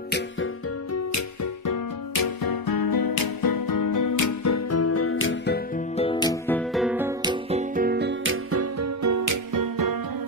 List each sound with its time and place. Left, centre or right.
1.7 s music: left
5.9 s music: centre; by 9.9 s right